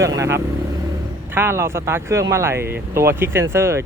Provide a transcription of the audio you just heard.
รื่องนะครับ ถ้าเราสตาร์ทเครื่องเมื่อไหร่ตัว kick sensor